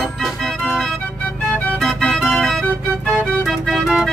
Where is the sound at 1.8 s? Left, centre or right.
Centre.